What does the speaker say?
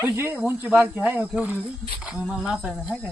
तुझी उंची बारकी आहे केवढी एवढी. मग मला नाचायला आहे काय?